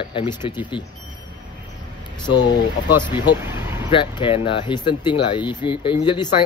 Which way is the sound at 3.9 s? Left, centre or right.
Left.